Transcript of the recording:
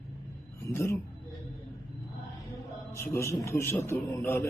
అందరూ సుఖ సంతోషాలతో ఉండాలి.